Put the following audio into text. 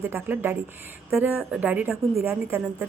टाकलं डाळी. तर डाळी टाकून दिल्या आणि त्यानंतर.